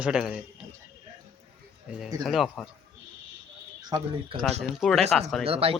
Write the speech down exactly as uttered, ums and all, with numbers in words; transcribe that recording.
ছশো টাকা রেট। এই দেখেন, খালি অফার। সব কাজ দেখেন, পুরোটাই কাজ করা। যারা।